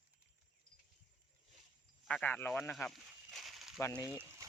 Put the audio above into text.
อากาศร้อนนะครับ วันนี้